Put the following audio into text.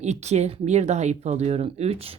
2, bir daha ip alıyorum. 3.